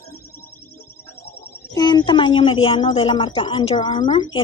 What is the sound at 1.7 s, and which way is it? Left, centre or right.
A woman's voice, centre.